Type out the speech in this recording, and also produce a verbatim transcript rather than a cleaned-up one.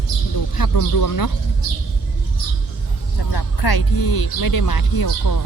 ดูภาพรวมๆเนาะ สำหรับใครที่ไม่ได้มาเที่ยวก็